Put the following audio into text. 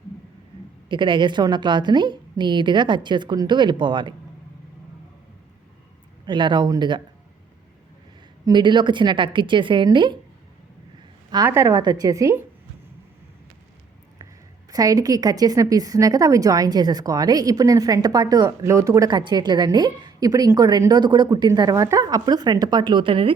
ఇక్కడ ఎగస్ట్రా ఉన్న క్లాత్ని నీట్గా కట్ చేసుకుంటూ వెళ్ళిపోవాలి. ఇలా రౌండ్గా మిడిల్ ఒక చిన్న టక్ ఇచ్చేసేయండి. ఆ తర్వాత వచ్చేసి సైడ్కి కట్ చేసిన పీసెస్ ఉన్నాయి కదా, అవి జాయిన్ చేసేసుకోవాలి. ఇప్పుడు నేను ఫ్రంట్ పార్ట్ లోతు కూడా కట్ చేయట్లేదండి. ఇప్పుడు ఇంకో రెండోది కూడా కుట్టిన తర్వాత అప్పుడు ఫ్రంట్ పార్ట్ లోతు అనేది.